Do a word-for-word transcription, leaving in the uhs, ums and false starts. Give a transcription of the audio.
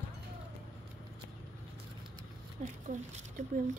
Này, con cho bươm.